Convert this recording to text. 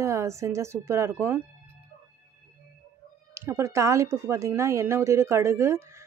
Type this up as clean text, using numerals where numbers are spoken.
செஞ்சால் சூப்பராக இருக்கும். அப்புறம் தாளிப்புக்கு பார்த்திங்கன்னா எண்ணெய் ஊற்றிட்டு கடுகு,